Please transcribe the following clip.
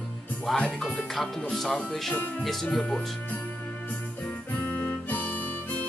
Why? Because the captain of salvation is in your boat.